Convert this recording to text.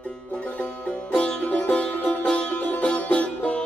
(no speech)